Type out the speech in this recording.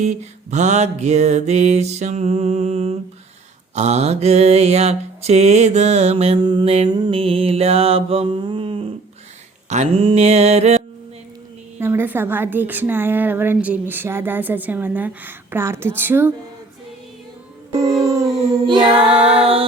ഭാഗ്യദേശം ആകയാൽ ഛേദമെന്നെണ്ണി ലാഭം അന്യര. നമ്മുടെ സഭാധ്യക്ഷനായ റവറൻ ജിമിഷാദാസ് അച്ഛൻ വന്ന് പ്രാർത്ഥിച്ചു.